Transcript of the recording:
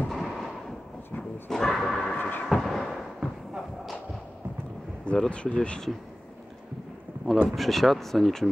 0,30. Olaf przy siatce niczym